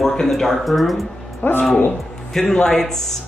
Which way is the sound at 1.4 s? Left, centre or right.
Left.